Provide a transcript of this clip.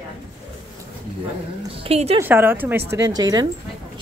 Yes. Can you do a shout out to my student, Jaden?